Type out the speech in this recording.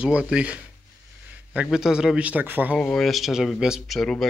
Złotych. Jakby to zrobić tak fachowo jeszcze, żeby bez przeróbek.